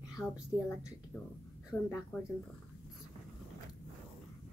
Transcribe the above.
Helps the electric eel swim backwards and forwards.